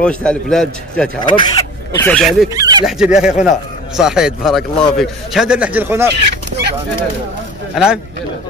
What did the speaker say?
تاع البلاد جات عرب، وكذلك الحجل يا أخي خونا. صحيت، بارك الله فيك. شحال دار الحجل خونا؟ نعم.